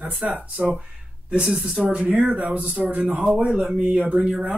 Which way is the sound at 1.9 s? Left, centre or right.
Right.